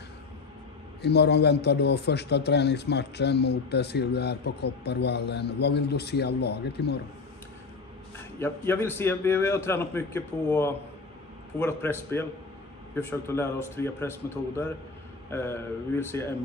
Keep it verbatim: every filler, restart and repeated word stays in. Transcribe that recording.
Imorgon väntar då första träningsmatchen mot Silver på Kopparvallen. Vad vill du se av laget imorgon? Jag, jag vill se, vi har tränat mycket på, på vårt pressspel. Vi har försökt att lära oss tre pressmetoder. Eh, vi vill se.